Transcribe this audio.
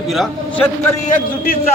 शेतकरी एकजुटीचा.